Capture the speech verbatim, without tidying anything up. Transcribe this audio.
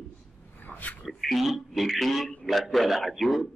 Et puis décrire l'aspect à la radio.